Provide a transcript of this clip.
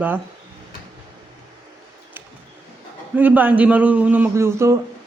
Ba? Yung iba hindi marunong magluto.